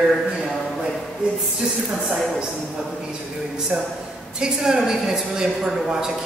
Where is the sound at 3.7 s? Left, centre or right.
Centre.